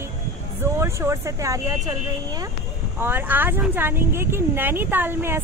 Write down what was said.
जोर शोर से तैयारियां चल रही हैं और आज हम जानेंगे कि नैनीताल में।